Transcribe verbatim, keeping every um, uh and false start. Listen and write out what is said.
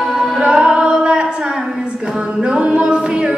But all that time is gone, no more fear.